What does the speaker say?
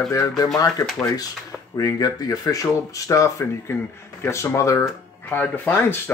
Their marketplace where you can get the official stuff and you can get some other hard to find stuff.